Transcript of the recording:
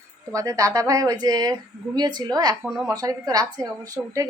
তোমাদের দাদা ভাই ওই যে ঘুমিয়েছিল, এখনও মশারির ভিতর আছে, অবশ্য উঠে।